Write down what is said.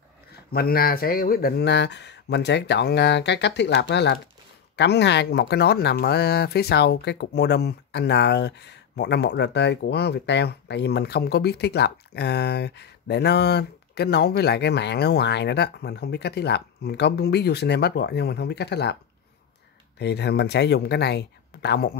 Mình sẽ quyết định, mình sẽ chọn cái cách thiết lập đó là cắm một cái node nằm ở phía sau cái cục modem N151RT của Viettel, tại vì mình không có biết thiết lập để nó kết nối với lại cái mạng ở ngoài nữa đó, mình không biết cách thiết lập. Mình có biết username password nhưng mình không biết cách thiết lập, thì mình sẽ dùng cái này tạo một.